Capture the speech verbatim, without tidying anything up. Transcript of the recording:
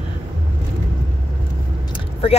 Forget.